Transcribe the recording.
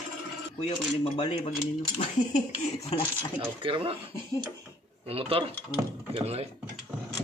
Kuya, pag hindi mabali, pag hindi. Okay ra na. Ang motor? Okay ra na eh.